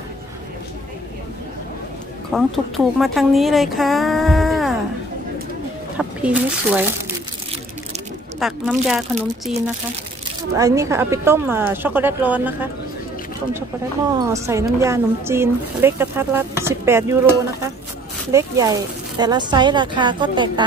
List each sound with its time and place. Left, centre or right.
2.3 s speech: centre
5.9 s speech: centre
8.4 s speech: centre
10.5 s speech: centre
14.1 s speech: centre
18.3 s speech: centre